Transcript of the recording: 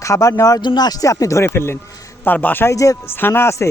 খাবার নেওয়ার জন্য আসছে, আপনি ধরে ফেললেন। তার বাসায় যে ছানা আছে।